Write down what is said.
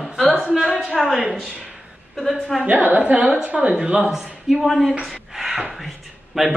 I lost another challenge, but that's fine. Yeah, that's another challenge you lost. You won it. Wait. My